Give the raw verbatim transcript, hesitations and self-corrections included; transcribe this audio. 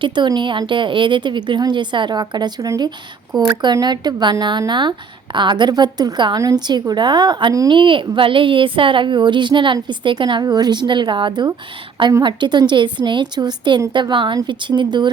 మట్టితోని అంటే ఏదైతే విగ్రహం చేశారో అక్కడ చూడండి, కోకోనట్, బనానా, అగరబత్తులు కానుంచి కూడా అన్నీ భలే చేశారు. అవి ఒరిజినల్ అనిపిస్తాయి కానీ అవి ఒరిజినల్ కాదు, అవి మట్టితో చేసినవి. చూస్తే ఎంత బాగా అనిపించింది. దూరం.